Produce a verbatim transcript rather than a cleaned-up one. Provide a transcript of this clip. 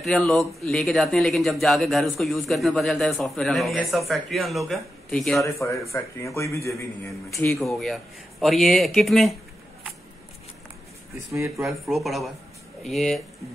Unlock लेके जाते हैं, लेकिन जब जाके घर उसको यूज करते हैं पता चलता है सॉफ्टवेयर अनलॉक है। ये सब फैक्ट्री अनलॉक है, ठीक है, सारे फैक्ट्री है, कोई भी जेबी नहीं है इनमें। ठीक हो गया। और ये किट में इसमें ये ट्वेल्व प्रो पड़ा हुआ है, ये।